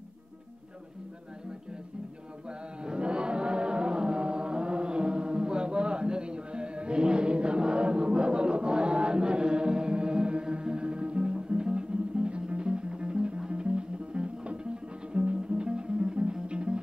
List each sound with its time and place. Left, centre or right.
2.8 s music: right